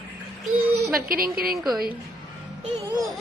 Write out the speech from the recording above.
তোমার কিরিং কিরিং কই?